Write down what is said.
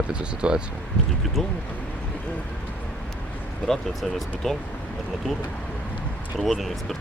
Цю ситуацію? Ліквідовувати, брати цей весь бетон, арматуру, проводимо експертизу.